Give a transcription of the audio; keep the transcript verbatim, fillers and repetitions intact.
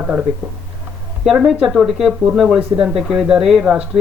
ಮಾತಾಡಬೇಕು. ಎರಡನೇ ಚಟುವಟಿಕೆ ಪೂರ್ಣಗೊಳಿಸಿದಂತೆ ಕೇಳಿದ್ದಾರೆ. ರಾಷ್ಟ್ರೀಯ.